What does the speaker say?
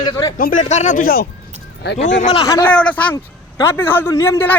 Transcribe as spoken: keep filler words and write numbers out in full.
Complete कर ना तुझ्या. तू मला हाणलं एवढं सांग. ट्रॅफिक हॉल तू नियम दिला.